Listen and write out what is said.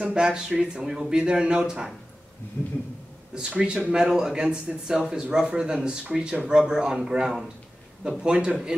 Some back streets and we will be there in no time. The screech of metal against itself is rougher than the screech of rubber on ground. The point of